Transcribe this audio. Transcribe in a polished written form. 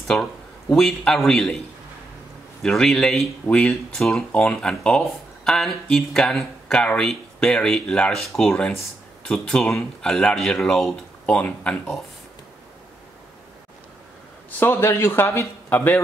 With a relay. The relay will turn on and off, and it can carry very large currents to turn a larger load on and off. So there you have it, a very